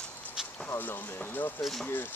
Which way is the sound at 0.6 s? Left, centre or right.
Left.